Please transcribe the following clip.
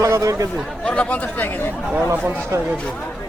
কত করে কেজি? করলা 50 টাকা কেজি। করলা 50 টাকা কেজি।